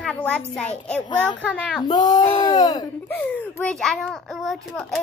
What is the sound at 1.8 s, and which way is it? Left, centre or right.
A child's voice, centre.